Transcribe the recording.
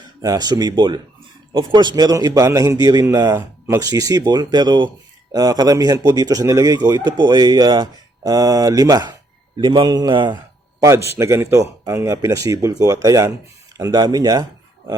Sumibol. Of course, merong iba na hindi rin na magsisibol, pero karamihan po dito sa nilagay ko, ito po ay limang pods na ganito ang pinasibol ko. At ayan, ang dami niya.